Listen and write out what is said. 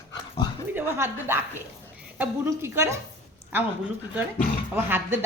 ওই যে আমার হাত দিয়ে ডাকে। আর বুনু কি করে? আমার বুনু কি করে? আমার হাত দিয়ে।